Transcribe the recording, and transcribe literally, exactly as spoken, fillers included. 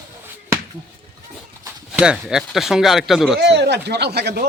হ্যাঁ, একটার সঙ্গে আরেকটা দৌড়াচ্ছে। এরা জোড়া থাকে তো।